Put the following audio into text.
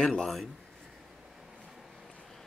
Line.